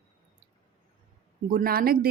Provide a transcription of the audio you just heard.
Guru Nanak.